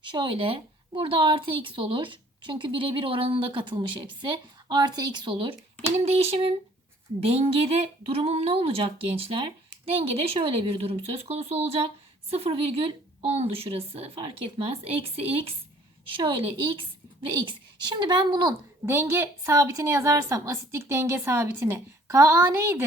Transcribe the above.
Şöyle burada artı x olur. Çünkü birebir oranında katılmış hepsi. Artı x olur. Benim değişimim dengede durumum ne olacak gençler? Dengede şöyle bir durum söz konusu olacak. 0,10'du şurası, fark etmez. Eksi x, şöyle x ve x. Şimdi ben bunun denge sabitini yazarsam asitlik denge sabitini. Ka neydi?